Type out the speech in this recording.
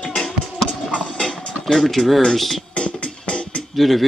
Deborah Tavares did a